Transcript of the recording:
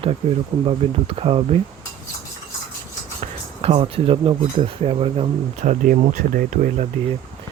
তাকে এরকমভাবে দুধ খাওয়াবে, খাওয়াচ্ছে, যত্ন করতেছে, আবার গামছা দিয়ে মুছে দেয়, তোয়েলা দিয়ে।